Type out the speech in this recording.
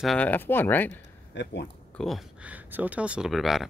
F1, right? F1. Cool. So tell us a little bit about it.